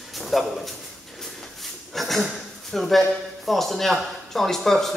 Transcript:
Double leg. A little bit faster now. Charlie's purposely